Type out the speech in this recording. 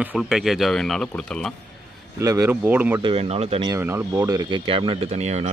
Full பேக்கேஜாக வேணாலும் கொடுத்துடலாம். இல்லை வெறும் போர்டு மட்டும் வேணாலும் தனியாக வேணாலும் போர்டு இருக்குது. கேபினெட்டு தனியாக வேணாலும்.